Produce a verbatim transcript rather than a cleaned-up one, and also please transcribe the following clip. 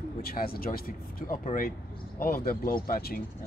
which has a joystick to operate all of the blow patching.